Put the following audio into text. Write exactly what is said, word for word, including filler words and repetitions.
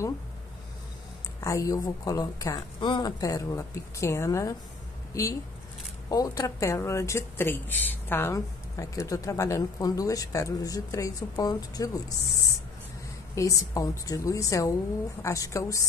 Aí, eu vou colocar uma pérola pequena e outra pérola de três, tá? Aqui eu tô trabalhando com duas pérolas de três, o ponto de luz. Esse ponto de luz é o, acho que é o.